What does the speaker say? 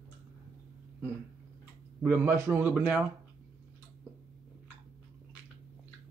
With the mushrooms up and down.